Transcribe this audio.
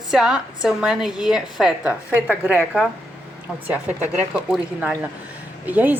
Це в мене є фета. Фета грека. Оця фета грека оригінальна. Я її